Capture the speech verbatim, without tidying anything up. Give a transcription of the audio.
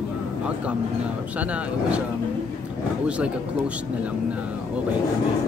uh, outcome na sana it was um, it was like a closed na lang na okay kami.